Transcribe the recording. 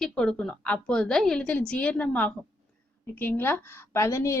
கொடுக்கணும். அப்போதுதான் எளிதில் ஜீரணமாகும். ஓகேங்களா? பதநீர்.